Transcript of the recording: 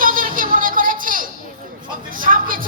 তোদের কি মনে করেছি সবকিছু?